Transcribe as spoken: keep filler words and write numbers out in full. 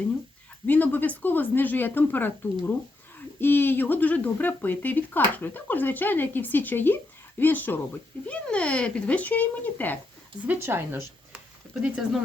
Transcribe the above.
Він обов'язково знижує температуру, і його дуже добре пити від кашлю. Також, звичайно, як і всі чаї, він що робить? Він е, підвищує імунітет. Звичайно ж. Подивіться, знову.